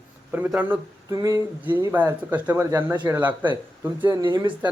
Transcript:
पण मित्रांनो, तुम्ही जेही बाहेरचं कस्टमर ज्यांना शेळ्या लागत आहे तुमचे नेहमीच.